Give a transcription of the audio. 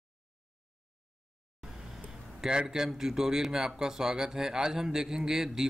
CAD CAM tutorial में आपका स्वागत है। आज हम देखेंगे डी।